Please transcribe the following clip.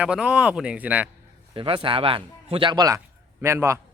บ่น้อผู้นี้จังซี่นะเป็นภาษาบ้านฮู้จักบ่ล่ะแม่นบ่